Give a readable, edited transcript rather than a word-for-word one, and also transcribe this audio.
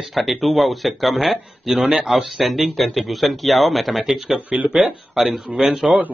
32 व उससे कम है, जिन्होंने आउटस्टैंडिंग कंट्रीब्यूशन किया हो मैथमेटिक्स के फील्ड पे और इन्फ्लुएंस हो।